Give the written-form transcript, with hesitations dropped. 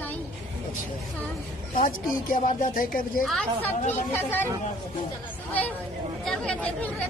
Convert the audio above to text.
अच्छा। हाँ। आज की क्या वारदात है, कै बजे? आज सब ठीक है सर, सुबह चल रहे थे, घूम रहे।